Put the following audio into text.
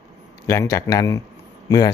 หลังจากนั้นเมื่อ